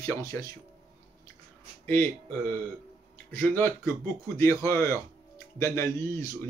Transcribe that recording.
Différenciation. Et je note que beaucoup d'erreurs d'analyse au